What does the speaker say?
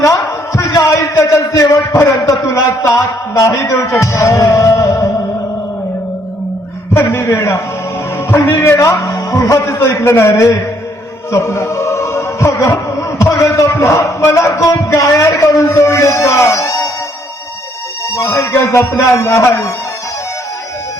तुझ्या आयुष्याच्या शेवटपर्यंत तुला साथ नाही देऊ शकणार. पण मी वेडा, पण मी वेडा, कुणाचंच ऐकलं नाही रे. सपना, अगं अगं सपना, मला खूप घायाळ करून सोडले का? नाही ग सपना, नाही.